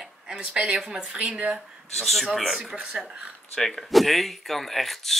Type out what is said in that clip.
En we spelen heel veel met vrienden. Dus dat is superleuk. Super gezellig. Zeker. D kan echt